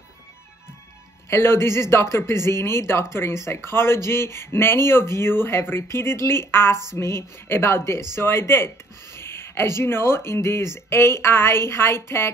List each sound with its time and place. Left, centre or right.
1.3 s speech: left